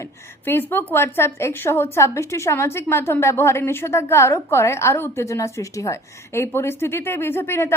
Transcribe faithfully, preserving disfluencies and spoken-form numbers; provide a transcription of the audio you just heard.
Facebook, WhatsApp, x সহ ছাব্বিশটি সামাজিক মাধ্যম ব্যবহারে নিষেধাজ্ঞা আরোপ করায় আরও উত্তেজনা সৃষ্টি হয়। এই পরিস্থিতিতে বিজেপি নেতা।